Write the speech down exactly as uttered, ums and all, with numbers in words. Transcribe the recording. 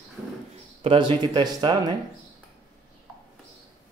Pra gente testar, né?